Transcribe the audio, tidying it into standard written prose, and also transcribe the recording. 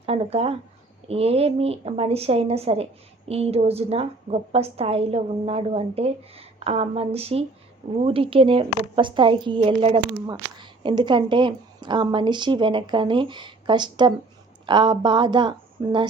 కనుక ఏమి మనిషి అయినా సరే ఈ రోజున గొప్ప స్థాయిలో ఉన్నాడు అంటే ఆ మనిషి ఊరికనే గొప్ప స్థాయికి వెళ్ళడమ్మ. ఎందుకంటే ఆ మనిషి వెనకనే కష్టం, ఆ బాధ.